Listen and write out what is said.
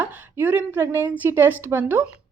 Urine pregnancy test ಬಂದು.